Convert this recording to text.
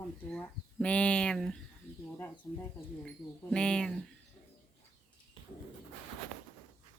ตัว แม่น อยู่ได้ฉันได้ก็อยู่อยู่ แม่น